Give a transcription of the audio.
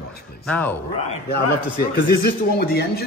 Watch, please. No. Right. Yeah, I'd love to see it. Because is this the one with the engine?